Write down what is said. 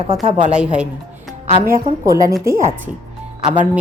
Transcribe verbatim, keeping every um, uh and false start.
কথা বলাই হয়নি, আমি এখন কল্যাণীতেই আছি। আমার।